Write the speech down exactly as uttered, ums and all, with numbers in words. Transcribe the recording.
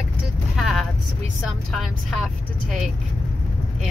Paths we sometimes have to take.